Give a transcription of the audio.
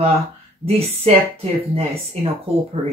Deceptiveness in a corporation.